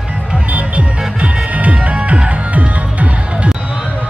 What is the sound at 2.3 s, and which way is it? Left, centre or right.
Music, right.